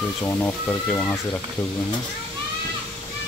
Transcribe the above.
Switch on off करके वहाँ से रखे हुए हैं।